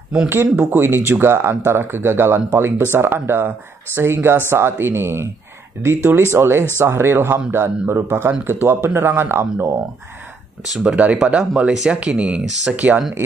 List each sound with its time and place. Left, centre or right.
0.3 s speech: right
6.3 s speech: right
10.8 s speech: centre